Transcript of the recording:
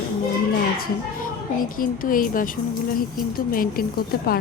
মহিলা আছেন, উনি কিন্তু এই বাসনগুলোই কিন্তু মেনটেন করতে পারবেন।